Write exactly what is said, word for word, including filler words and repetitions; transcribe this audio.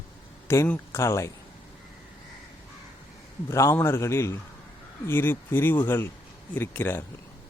தென்கலை. பிராமணர்களில் இரு பிரிவுகள் இருக்கிறார்கள்.